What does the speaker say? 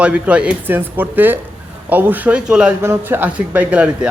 বিক্রয় এক্সচেঞ্জ করতে অবশ্যই চলে আসবেন হচ্ছে আশিক বাইক গ্যালারিতে।